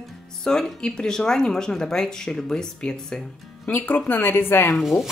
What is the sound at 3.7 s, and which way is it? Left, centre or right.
A woman's voice, left.